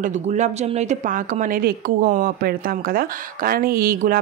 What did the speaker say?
ఉండదు. గులాబ్ జామ్లో అయితే పాకం అనేది ఎక్కువగా పెడతాం కదా, కానీ ఈ గులాబ్